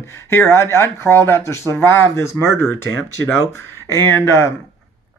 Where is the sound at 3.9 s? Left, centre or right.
Left.